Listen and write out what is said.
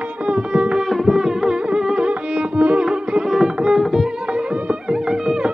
(no speech)